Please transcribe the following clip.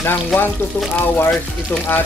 ng 1 to 2 hours itong